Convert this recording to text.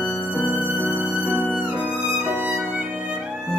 (no speech)